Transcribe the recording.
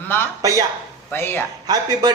Payya. Payya. Happy.